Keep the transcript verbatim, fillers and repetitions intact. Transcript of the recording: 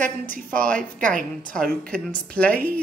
seventy-five game tokens, please.